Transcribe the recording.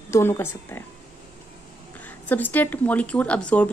दोनों कर सकता है। Substrate molecule absorb.